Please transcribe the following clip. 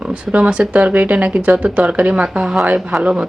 ছোটো মাছের তরকারিটা নাকি যত তরকারি মাখা হয় ভালো মতো।